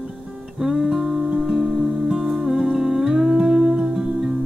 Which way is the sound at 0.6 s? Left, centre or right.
Centre.